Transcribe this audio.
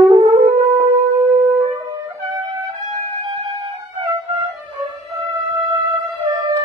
(no speech)